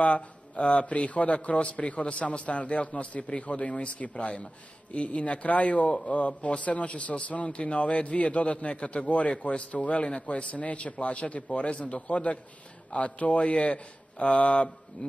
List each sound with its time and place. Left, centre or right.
0.0 s a man's voice: left